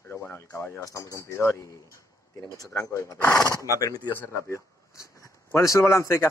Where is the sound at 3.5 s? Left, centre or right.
Left.